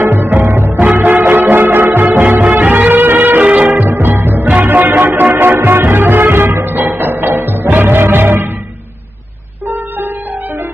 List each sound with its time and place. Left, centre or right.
0.0 s music: right
0.9 s music: right
3.4 s music: right
3.8 s music: right
9.7 s music: right